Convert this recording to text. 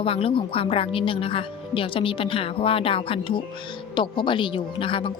ระวังเรื่องของความรักนิดนึงนะคะ เดี๋ยวจะมีปัญหาเพราะว่าดาวพันธุตกภพอริอยู่นะคะบาง